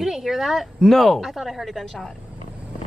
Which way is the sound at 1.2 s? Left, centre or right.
Centre.